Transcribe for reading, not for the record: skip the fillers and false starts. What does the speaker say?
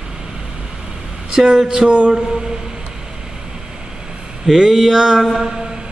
चल छोड़। हे यार।